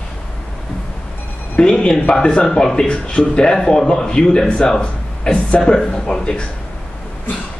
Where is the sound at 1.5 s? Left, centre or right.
Centre.